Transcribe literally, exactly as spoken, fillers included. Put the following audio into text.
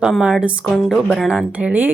ಮಾಡಿಸ್ಕೊಂಡು ಬರೋಣ ಅಂಥೇಳಿ.